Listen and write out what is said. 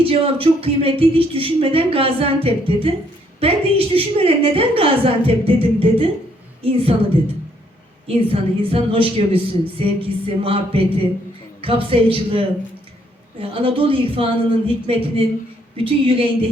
Cevap çok kıymetliydi, hiç düşünmeden Gaziantep dedi. Ben de hiç düşünmeden neden Gaziantep dedim dedi. İnsanı dedi. İnsanı, insanın hoşgörüsü, sevgisi, muhabbeti, kapsayıcılığı, Anadolu irfanının, hikmetinin bütün yüreğinde.